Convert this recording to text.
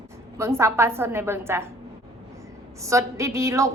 เบิ่งสาวปลาสดในเบิ่งจ้ะ สดดีๆ ลง